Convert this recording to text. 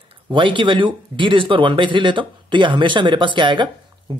Y की value d raise पर 1/3 लेता हूं तो यह हमेशा मेरे पास क्या आएगा?